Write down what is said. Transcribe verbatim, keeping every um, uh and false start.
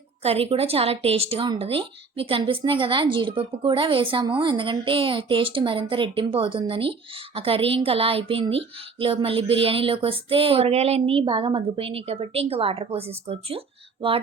Curry కూడా చాలా టేస్ట్గా ఉంటుంది. మీకు కనిపిస్తున్నాయి కదా, జీడిపప్పు కూడా వేసాము, ఎందుకంటే టేస్ట్ మరింత రెట్టింపు అవుతుందని. ఆ కర్రీ ఇంకా అలా అయిపోయింది. ఇలా మళ్ళీ బిర్యానీలోకి వస్తే కూరగాయలన్నీ బాగా మగ్గిపోయినాయి కాబట్టి ఇంకా వాటర్ పోసేసుకోవచ్చు. వాటర్.